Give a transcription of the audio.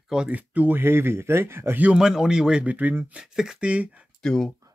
because it's too heavy, okay? A human only weighs between 60 to